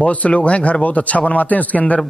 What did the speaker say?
बहुत से लोग हैं घर बहुत अच्छा बनवाते हैं, उसके अंदर।